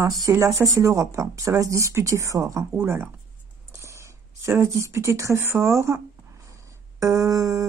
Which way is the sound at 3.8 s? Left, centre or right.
Right.